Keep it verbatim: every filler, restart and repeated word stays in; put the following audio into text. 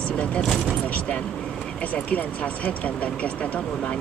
Született Budapesten. ezerkilencszázhetvenben kezdte tanulmányait.